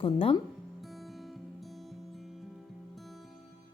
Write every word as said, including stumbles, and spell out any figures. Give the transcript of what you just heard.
కుందాం.